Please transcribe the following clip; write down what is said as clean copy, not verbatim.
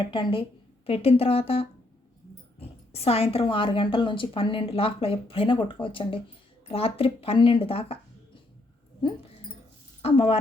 పెట్టండి. పెట్టిన తర్వాత సాయంత్రం 6 గంటల నుంచి 12 లోపల ఎప్పుడైనా కొట్టుకోవచ్చండి. రాత్రి 12 దాకా అమ్మవారి.